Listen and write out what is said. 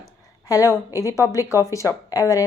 Hello, ఇది public coffee shop. ఎవరైనా.